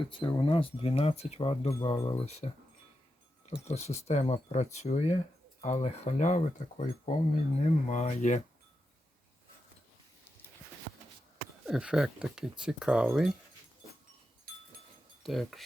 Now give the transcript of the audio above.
Це у нас 12 Вт додавалося. Тобто система працює, але халяви такої повної немає. Ефект такий цікавий. Так.